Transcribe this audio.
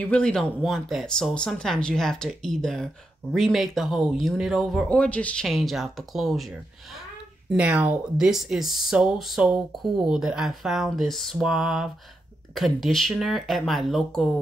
You really don't want that. So sometimes you have to either remake the whole unit over or just change out the closure. Now, this is so, so cool that I found this Suave conditioner at my local